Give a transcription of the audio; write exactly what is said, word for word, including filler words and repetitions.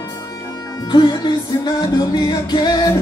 Greatness in the making.